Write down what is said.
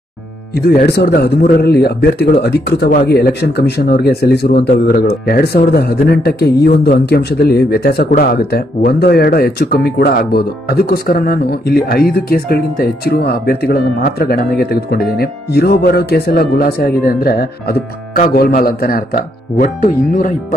ಇದು 2013ರಲ್ಲಿ ಅಭ್ಯರ್ಥಿಗಳು ಅಧಿಕೃತವಾಗಿ ಎಲೆಕ್ಷನ್ ಕಮಿಷನ್ ಅವರಿಗೆ ಸಲ್ಲಿಸಿರುವಂತಹ ವಿವರಗಳು. 2018ಕ್ಕೆ ಈ ಒಂದು ಅಂಕಿಅಂಶದಲ್ಲಿ ವ್ಯತ್ಯಾಸ ಕೂಡ ಆಗುತ್ತೆ, ಒಂದೋ ಎರಡೋ ಹೆಚ್ಚು ಕಮ್ಮಿ ಕೂಡ ಆಗ್ಬೋದು. ಅದಕ್ಕೋಸ್ಕರ ನಾನು ಇಲ್ಲಿ 5 ಕೇಸ್ಗಳಿಗಿಂತ ಹೆಚ್ಚಿರುವ ಅಭ್ಯರ್ಥಿಗಳನ್ನು ಮಾತ್ರ ಗಣನೆಗೆ ತೆಗೆದುಕೊಂಡಿದ್ದೇನೆ. ಇರೋ ಬರೋ ಕೇಸೆಲ್ಲ ಗುಲಾಸೆ ಆಗಿದೆ ಅಂದ್ರೆ ಅದು ಪಕ್ಕಾ ಗೋಲ್ಮಾಲ್ ಅಂತಾನೆ ಅರ್ಥ. ಒಟ್ಟು 220.